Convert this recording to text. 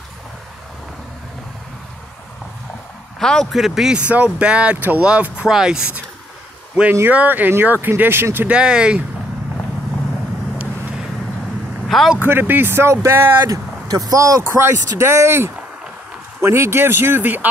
How could it be so bad to love Christ when you're in your condition today? How could it be so bad to follow Christ today when he gives you the